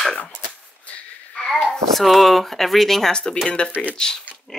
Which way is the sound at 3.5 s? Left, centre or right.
Left.